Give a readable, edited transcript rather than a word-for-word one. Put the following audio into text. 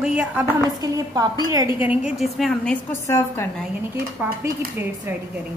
अब हम इसके लिए पापड़ी रेडी करेंगे जिसमें हमने इसको सर्व करना है, यानी कि पापड़ी की प्लेट्स रेडी करेंगे।